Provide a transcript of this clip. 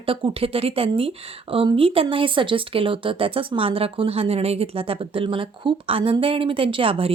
कुठेतरी त्यांनी मी त्यांना हे सजेस्ट केलं होतं, त्याचाच मान राखून हा निर्णय घेतला. त्याबद्दल मला खूप आनंद आहे आणि मी त्यांची आभारी.